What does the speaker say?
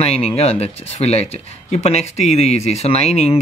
9 இங்கே வந்துடுச்சு, ஃபில் ஆயிடுச்சு. இப்போ நெக்ஸ்ட்டு இது easy. So 9 இங்கே.